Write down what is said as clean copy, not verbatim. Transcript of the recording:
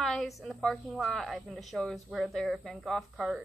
In the parking lot. I've been to shows where there have been golf cart